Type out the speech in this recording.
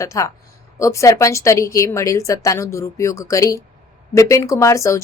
તથા ઉપસરપંચ તરીકે મળેલ સત્તાનો દુરુપયોગ કરી બિપિનકુમાર.